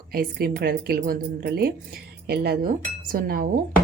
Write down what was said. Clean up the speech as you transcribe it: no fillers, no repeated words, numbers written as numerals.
Ice ಕ್ರೀಮ್ಗಳಲ್ಲಿ ಕೆಲವೊಂದೊಂದರಲ್ಲಿ ಎಲ್ಲದು. So ನಾವು.